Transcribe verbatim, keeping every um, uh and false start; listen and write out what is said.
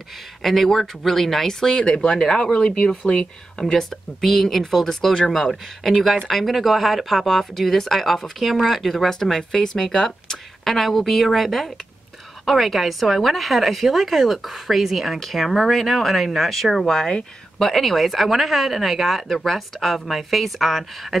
And they worked really nicely. They blended out really beautifully. I'm just being in full disclosure mode. And you guys, I'm gonna go ahead, pop off, do this eye off of camera, do the rest of my face makeup, and I will be right back. All right, guys, so I went ahead. I feel like I look crazy on camera right now, and I'm not sure why. But anyways, I went ahead and I got the rest of my face on. I